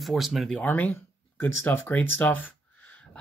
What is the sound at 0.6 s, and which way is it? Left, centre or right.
Speech, left.